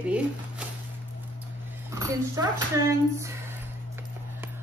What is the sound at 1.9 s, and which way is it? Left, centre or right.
Speech, centre.